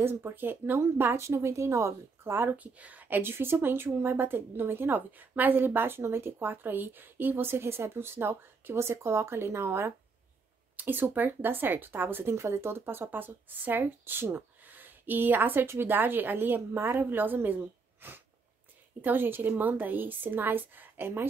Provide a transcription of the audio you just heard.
Porque não bate 99. Claro que é dificilmente um vai bater 99, mas ele bate 94 aí e você recebe um sinal que você coloca ali na hora e super dá certo, tá? Você tem que fazer todo o passo a passo certinho. E a assertividade ali é maravilhosa mesmo. Então, gente, ele manda aí sinais mais